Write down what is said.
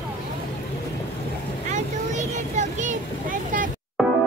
I'm doing it again.